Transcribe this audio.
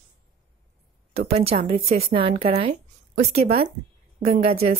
तो पंचामृत से स्नान कराएं। उसके बाद गंगा जल।